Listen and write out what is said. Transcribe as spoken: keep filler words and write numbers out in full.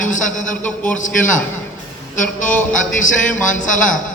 दिवसाचा जर तो कोर्स केला तर तो अतिशय माणसाला.